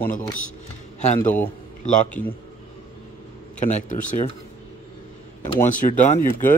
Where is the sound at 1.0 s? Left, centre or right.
Left.